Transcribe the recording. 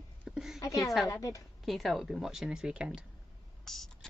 I like that bit. Can you tell what we've been watching this weekend?